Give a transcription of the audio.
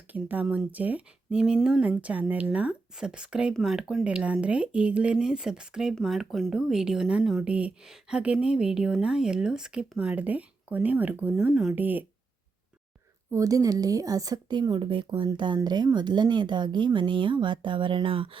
ಕ್ಕಿಂತ ಮುಂಚೆ ನೀವಿನ್ನೂ ನನ್ನ ಚಾನೆಲ್ನ ಸಬ್ಸ್ಕ್ರೈಬ್ ಮಾಡಿಕೊಂಡಿಲ್ಲ ಅಂದರೆ ಈಗಲೇ ಸಬ್ಸ್ಕ್ರೈಬ್ ಮಾಡಿಕೊಂಡು ವಿಡಿಯೋನ ನೋಡಿ. ಹಾಗೆಯೇ ವಿಡಿಯೋನ ಎಲ್ಲೂ ಸ್ಕಿಪ್ ಮಾಡದೆ ಕೊನೆವರೆಗೂ ನೋಡಿ. ಓದಿನಲ್ಲಿ ಆಸಕ್ತಿ ಮೂಡಬೇಕು ಅಂತ ಅಂದರೆ ಮೊದಲನೆಯದಾಗಿ ಮನೆಯ ವಾತಾವರಣ.